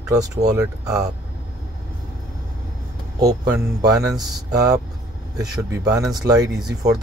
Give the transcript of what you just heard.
Trust Wallet app. Open Binance app. It should be Binance Lite, easy for